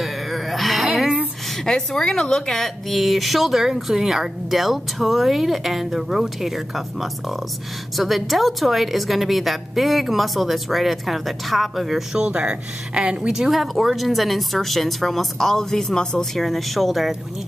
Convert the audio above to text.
Nice. Okay, so we're going to look at the shoulder, including our deltoid and the rotator cuff muscles. So the deltoid is going to be that big muscle that's right at kind of the top of your shoulder. And we do have origins and insertions for almost all of these muscles here in the shoulder. When you